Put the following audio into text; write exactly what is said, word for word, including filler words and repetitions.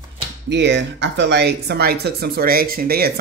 Yeah, I feel like somebody took some sort of action. They had